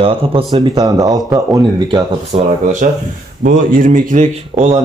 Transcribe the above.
Yağ tapası, bir tane de altta 17'lik yağ tapası var arkadaşlar. Bu 22'lik olan.